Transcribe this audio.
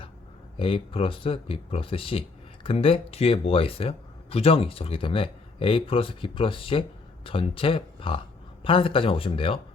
A 플러스 B 플러스 C. 근데 뒤에 뭐가 있어요? 부정이 있죠. 그렇기 때문에 A 플러스 B 플러스 C의 전체 바. 파란색까지만 보시면 돼요.